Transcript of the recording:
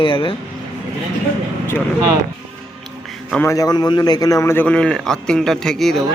যাবে। চলো, আমরা যখন বন্ধুরা এখানে আমরা যখন আর্থিংটা ঠেকিয়ে দেবো।